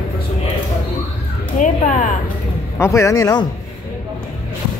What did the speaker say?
¡Epa! Vamos pues, Daniela, vamos.